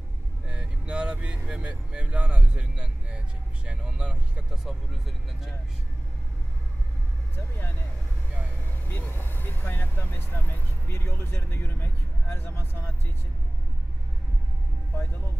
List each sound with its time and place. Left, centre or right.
0.5 s speech: centre
4.6 s speech: centre
7.3 s speech: left
8.8 s speech: left